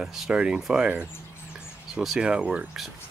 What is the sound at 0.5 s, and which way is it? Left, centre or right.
Speech, centre.